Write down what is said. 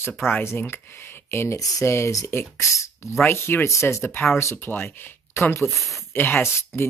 Surprising. And it says, right here it says the power supply comes with, it has,